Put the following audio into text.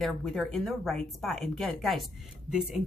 They're in the right spot. And guys, this